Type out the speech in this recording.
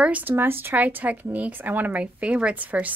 First must-try techniques and one of my favorites for